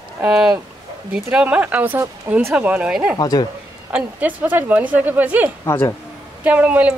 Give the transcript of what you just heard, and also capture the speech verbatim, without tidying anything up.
भित्रमा आउँछ हुन्छ भन्यो होइन। हजुर। अनि त्यस पछाडि भनिसकेपछि हजुर त्यहाँबाट मैले।